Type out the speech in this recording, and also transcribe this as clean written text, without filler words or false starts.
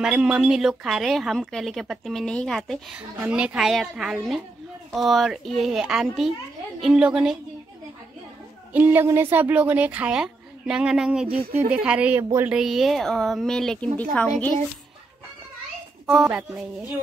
हमारे मम्मी लोग खा रहे हैं, हम केले के पत्ते में नहीं खाते, हमने खाया थाल में। और ये है आंटी, इन लोगों ने सब लोगों ने खाया। नंगा नंगे जी क्यों दिखा रही है बोल रही है, और मैं लेकिन दिखाऊंगी। और बात नहीं है।